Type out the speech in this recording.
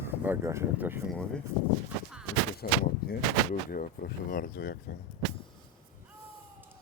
Bagaż, jak to się mówi. Jeszcze samotnie. Ludzie, o proszę bardzo, jak tam.